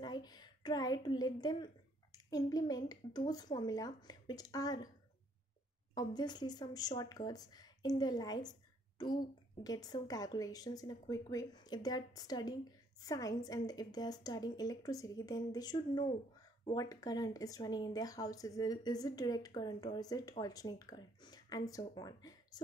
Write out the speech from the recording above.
I try to let them implement those formula which are obviously some shortcuts in their lives to get some calculations in a quick way. If they are studying science and if they are studying electricity, then they should know what current is running in their houses. Is it direct current or is it alternate current, and so on. So.